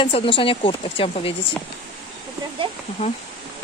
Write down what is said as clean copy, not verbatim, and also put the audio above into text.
Ręce od noszenia kurtek, chciałam powiedzieć. Naprawdę? Aha.